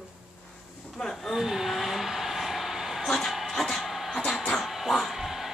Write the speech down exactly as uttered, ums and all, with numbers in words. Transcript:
I'm gonna own you, Ryan. What? What? What? What? What?